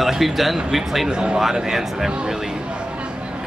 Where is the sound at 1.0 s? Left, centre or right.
Centre.